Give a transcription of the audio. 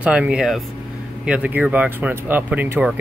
Time you have the gearbox when it's outputting torque.